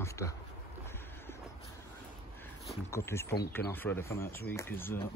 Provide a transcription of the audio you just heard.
After. And cut this pumpkin off ready for next week is.